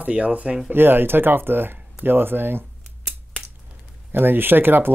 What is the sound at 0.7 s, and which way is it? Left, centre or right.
Speech, right.